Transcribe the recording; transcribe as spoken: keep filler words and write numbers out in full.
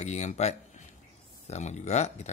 Bagi dengan empat. Sama juga, kita.